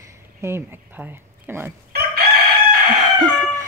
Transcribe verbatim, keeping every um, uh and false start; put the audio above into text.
Hey, Magpie. Come on.